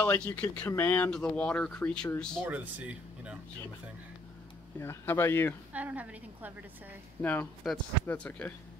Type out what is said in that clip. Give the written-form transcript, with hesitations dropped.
Like you could command the water creatures. Lord of the Sea, you know, doing my thing. Yeah. How about you? I don't have anything clever to say. No, that's okay.